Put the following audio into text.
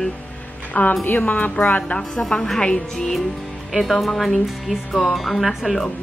Yung mga products na pang-hygiene. Ito, mga ningskis ko, ang nasa loob.